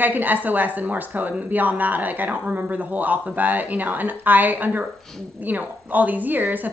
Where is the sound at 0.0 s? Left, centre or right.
Right.